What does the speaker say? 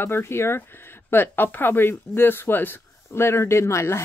Cover here, but I'll probably, this was lettered in my